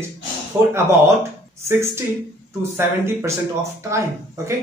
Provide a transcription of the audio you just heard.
For about 60 to 70% of time. Okay.